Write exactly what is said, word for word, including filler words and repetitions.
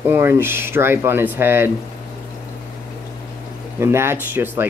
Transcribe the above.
orange stripe on his head. And that's just like